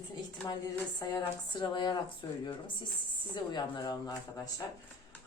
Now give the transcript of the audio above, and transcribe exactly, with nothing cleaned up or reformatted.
Bütün ihtimalleri sayarak, sıralayarak söylüyorum. Siz size uyanları alın arkadaşlar.